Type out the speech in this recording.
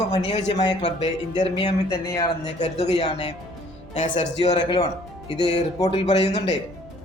അനുയോജ്യമായ club Inter Miami തന്നെയാണെന്ന് കരുതുകയാണ് സെർജിയോ റെഗിലോൺ. ഇത് റിപ്പോർട്ടിൽ പറയുന്നുണ്ട്.